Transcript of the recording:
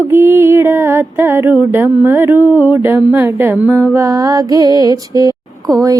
જોગીડા, તારું ડમરું ડમ ડમ વાગે છે. કોઈ.